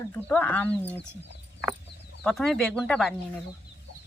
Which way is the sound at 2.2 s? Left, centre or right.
Centre.